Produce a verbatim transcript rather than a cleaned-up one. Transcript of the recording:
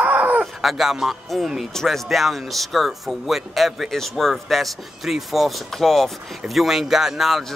I got my umi dressed down in the skirt for whatever it's worth. That's three fourths of cloth. If you ain't got knowledge.